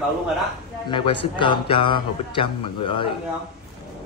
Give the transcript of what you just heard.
Nay quay sitcom cho Hồ Bích Trâm mọi người ơi.